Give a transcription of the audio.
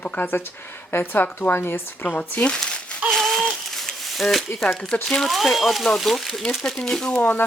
Pokazać, co aktualnie jest w promocji. I tak, zaczniemy tutaj od lodów. Niestety nie było na